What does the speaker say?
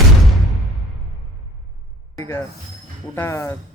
ಈಗ ಊಟ.